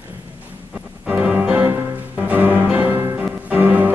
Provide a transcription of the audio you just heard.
(no speech)